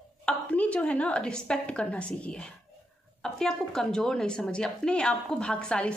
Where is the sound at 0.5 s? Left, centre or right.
Left.